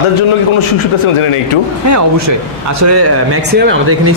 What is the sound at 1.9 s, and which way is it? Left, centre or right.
Speech, right.